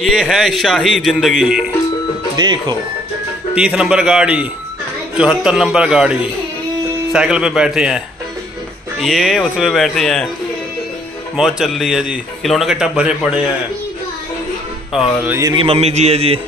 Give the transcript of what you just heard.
ये है शाही जिंदगी। देखो 30 नंबर गाड़ी, 74 नंबर गाड़ी, साइकिल पे बैठे हैं, ये उसमें बैठे हैं, मौज चल रही है जी। खिलौने के टब भरे पड़े हैं। और ये इनकी मम्मी जी है जी।